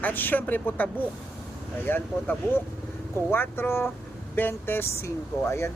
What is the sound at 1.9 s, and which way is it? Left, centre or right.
Speech, left.